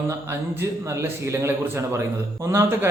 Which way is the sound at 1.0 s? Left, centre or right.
Right.